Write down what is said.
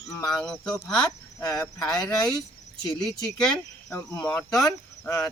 মাংস ভাত, fried rice, chilli chicken, mutton.